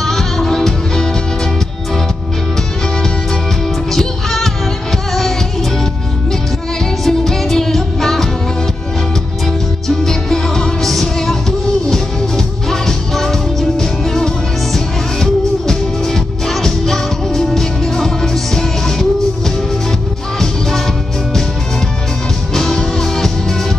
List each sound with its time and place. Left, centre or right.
0.0 s music: centre
3.9 s music: centre
7.1 s music: centre
9.8 s music: centre
22.5 s music: centre